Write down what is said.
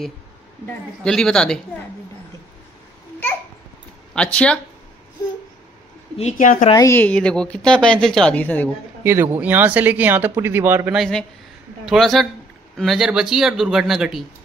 जल्दी बता दे। अच्छा ये क्या करा है ये देखो कितना पेंसिल चला दी इसने। देखो ये देखो यहाँ से लेके यहाँ तक पूरी दीवार पे ना इसने थोड़ा सा नजर बची और दुर्घटना घटी।